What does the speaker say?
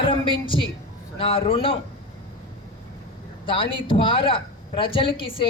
ప్రారంభించి నా రుణం దాని ద్వారా ప్రజలకి.